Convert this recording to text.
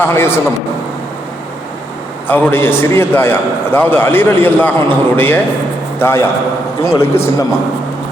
அலைஹி வஸல்லம் அவருடைய சிறிய தாயார், அதாவது அலி ரலியல்லாஹு அன்ஹுடைய தாயார், இவங்களுக்கு சின்னம்மா.